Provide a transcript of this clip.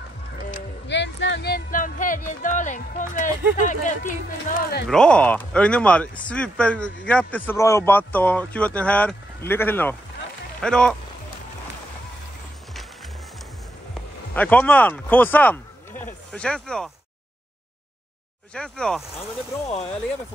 Jämtland, Jämtland, Härjedalen kommer tagga till finalen. Bra! Ungdomar, supergrattis och bra jobbat och kul att ni är här. Lycka till nu. Hej då! Här kommer han, kossan! Yes. Hur känns det då? Hur känns det då? Ja, men det är bra, jag lever.